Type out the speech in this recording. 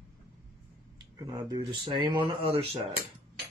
And I'll do the same on the other side.